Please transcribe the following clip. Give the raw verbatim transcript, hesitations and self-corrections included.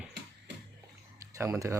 ช่างมันเถอะครับ